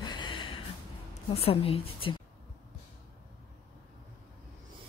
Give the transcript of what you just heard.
Ну, сами видите.